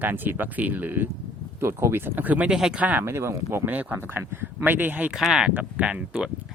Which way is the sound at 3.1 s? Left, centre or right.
Right.